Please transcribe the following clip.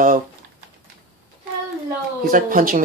Hello. He's like punching